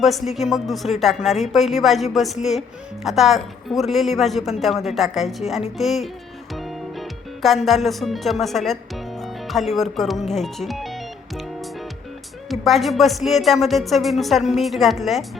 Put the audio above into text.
बसली की मग दुसरी टाकणार. ही पहिली भाजी बसली, आता उरलेली भाजी पण त्यामध्ये टाकायची आणि ते कांदा लसूणच्या मसाल्यात खालीवर करून घ्यायची. ही भाजी बसली आहे, त्यामध्ये चवीनुसार मीठ घातलं आहे.